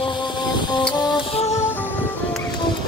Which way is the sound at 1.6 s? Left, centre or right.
Centre.